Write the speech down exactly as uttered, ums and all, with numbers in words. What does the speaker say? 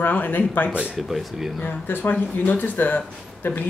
Around and then he bites. Bite, he bites again. Yeah, that's why he, you notice the, the bleeding.